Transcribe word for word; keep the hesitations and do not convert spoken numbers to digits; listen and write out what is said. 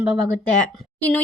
ಆರಂಭವಾಗುತ್ತೆ. ಇನ್ನು.